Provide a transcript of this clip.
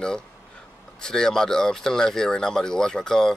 Today I'm about to still in Lafayette right now. I'm about to go wash my car.